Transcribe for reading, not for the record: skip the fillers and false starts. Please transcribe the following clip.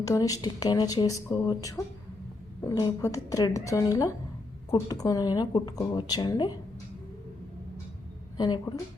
Stick అయినా చేసుకోవచ్చు, లేకపోతే థ్రెడ్తో ఇలా కుట్టుకొని అయినా కుట్టుకోవచ్చు అండి. నేను ఇప్పుడు.